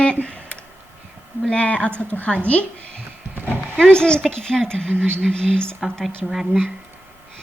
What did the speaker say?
W ogóle o co tu chodzi? Ja myślę, że taki fioletowy można wziąć. O, taki ładny.